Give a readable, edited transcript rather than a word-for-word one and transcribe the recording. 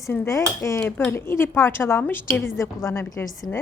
Böyle iri parçalanmış ceviz de kullanabilirsiniz.